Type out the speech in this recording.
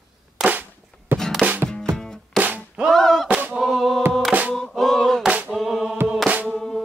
Oh, oh, oh, oh, oh.